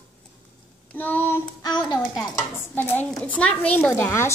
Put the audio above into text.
No, I don't know what that is. But it's not Rainbow Dash.